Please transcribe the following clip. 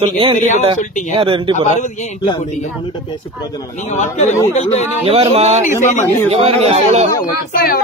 ஏன் என்ட்ரி போட்ட? சொல்லிட்டீங்க. ஏன் என்ட்ரி போடுற? 60 ஏன் என்ட்ரி போட்டீங்க? பொண்ணுகிட்ட பேசி பிரயோஜனம் இல்லை. நீங்க ஒர்க்கர், உங்கள்ட்ட இங்க பாரும்மா, இங்க பாரு, நீ அவ்வளோ.